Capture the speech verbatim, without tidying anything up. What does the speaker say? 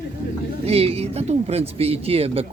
І, і та тут, в принципі, і ті.